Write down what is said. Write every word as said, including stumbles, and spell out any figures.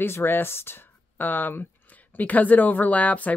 Wrist. Um, because it overlaps, I